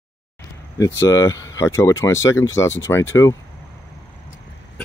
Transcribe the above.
It's October 22nd, 2022.